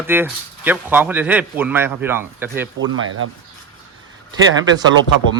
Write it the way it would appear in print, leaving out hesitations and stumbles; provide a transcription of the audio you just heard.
เก็บของคนจะเทปูนใหม่ครับพี่น้องจะเทปูนใหม่ครับ เทให้มันเป็น slope ครับผม